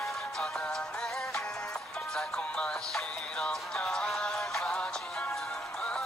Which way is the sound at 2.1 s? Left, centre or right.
Centre.